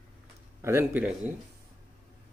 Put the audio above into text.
அதன் பிறகு.